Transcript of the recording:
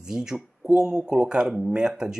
Vídeo como colocar meta de